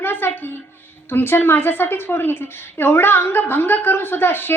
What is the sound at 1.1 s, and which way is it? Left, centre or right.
A woman's voice, left.